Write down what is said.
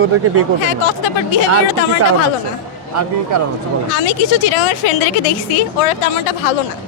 ওদেরকে বিয়ে করবেন না। হ্যাঁ, কথা তারপর বিহেভিয়ারও তেমন একটা ভালো না। আর কি কারণ আছে বলেন? আমি কিছু চিটাগাংয়ের ফ্রেন্ডদেরকে দেখছি, ওরা তেমনটা ভালো না।